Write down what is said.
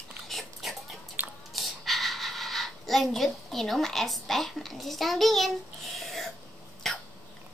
Lanjut minum es teh manis yang dingin.